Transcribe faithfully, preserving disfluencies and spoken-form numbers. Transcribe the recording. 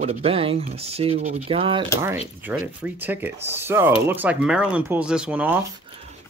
With a bang. Let's see what we got. All right, dreaded free tickets. So, it looks like Maryland pulls this one off.